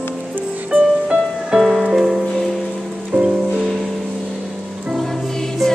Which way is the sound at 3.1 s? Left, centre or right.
Right.